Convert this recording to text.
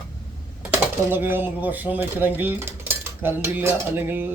പെട്ടെന്നൊക്കെ നമുക്ക് ഭക്ഷണം വയ്ക്കണമെങ്കിൽ കറണ്ടില്ല, അല്ലെങ്കിൽ.